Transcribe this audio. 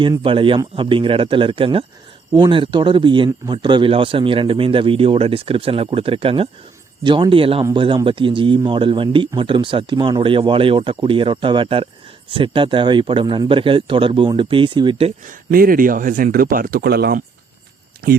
பாளையம் அப்படிங்கிற இடத்துல இருக்காங்க. ஓனர் தொடர்பு எண் மற்றும் விலாசம் இரண்டுமே இந்த வீடியோவோட டிஸ்கிரிப்ஷனில் கொடுத்துருக்காங்க. ஜாண்டியெல்லாம் 5055 இ மாடல் வண்டி மற்றும் சக்திமானுடைய வாழை ஓட்டக்கூடிய ரொட்டவேட்டர் செட்டாக தேவைப்படும் நண்பர்கள் தொடர்பு கொண்டு பேசிவிட்டு நேரடியாக சென்று பார்த்து கொள்ளலாம்.